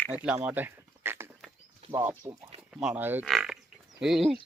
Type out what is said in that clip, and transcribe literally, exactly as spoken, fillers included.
એટલા માટે બાપુ માણા એ.